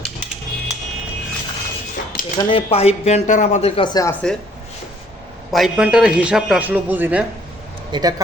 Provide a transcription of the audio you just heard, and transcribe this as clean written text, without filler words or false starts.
এখানে পাইপ ব্যান্টার আমাদের কাছে আছে। পাইপ ব্যান্টারের হিসাবটা আসলে বুঝি না, এটা।